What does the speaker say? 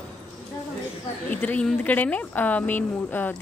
ಇದ್ರ ಹಿಂದ್ಗಡೆನೆ ಮೇನ್.